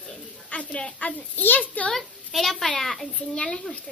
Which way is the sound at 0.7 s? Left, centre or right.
Centre.